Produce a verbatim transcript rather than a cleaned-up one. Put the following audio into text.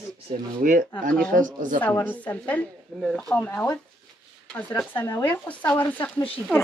سماوي عندي خاص أزرق. الصور ال simple بقاو معاود أزرق سماوي والصور نساق ماشي.